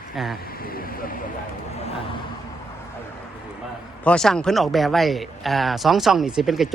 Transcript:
อ่า พอช่างเพิ่นออกแบบไว้สองช่องนี่สิเป็นกระจ